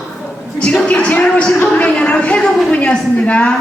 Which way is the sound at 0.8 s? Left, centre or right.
Left.